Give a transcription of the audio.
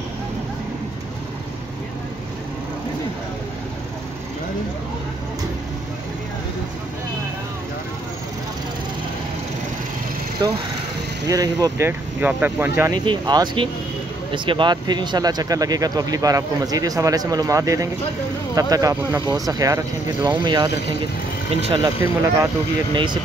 तो ये रही वो अपडेट जो आप तक पहुंचानी थी आज की। इसके बाद फिर इंशाल्लाह चक्कर लगेगा तो अगली बार आपको मज़ीद इस हवाले से मालूमात दे देंगे। तब तक आप अपना बहुत सा ख्याल रखेंगे, दुआओं में याद रखेंगे। इंशाल्लाह फिर मुलाकात होगी एक नई सी।